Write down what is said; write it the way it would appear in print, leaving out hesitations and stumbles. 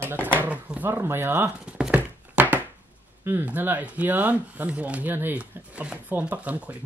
La thar var mai a. Helaiah hian kan hmuh ang hian hei a phone tak kan khawih.